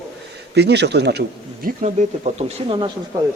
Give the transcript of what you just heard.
Пізніше хтось почав вікна бити, потім сіно почали складати.